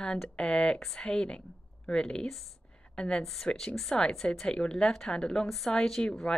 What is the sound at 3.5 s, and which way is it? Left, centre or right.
Speech, centre.